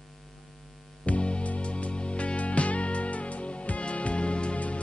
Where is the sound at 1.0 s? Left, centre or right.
Left.